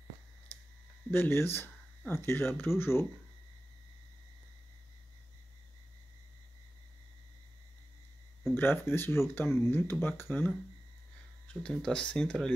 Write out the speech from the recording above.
Beleza, aqui já abriu o jogo. O gráfico desse jogo tá muito bacana. Deixa eu tentar centralizar.